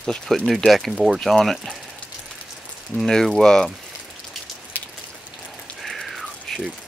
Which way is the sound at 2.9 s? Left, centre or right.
Left.